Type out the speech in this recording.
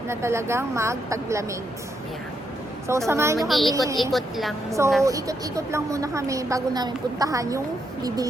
Na talagang magtaglamig. Yeah. So, samahan niyo kami. Mag-iikot-ikot lang muna. So, ikot-ikot lang muna kami bago namin puntahan yung bibili.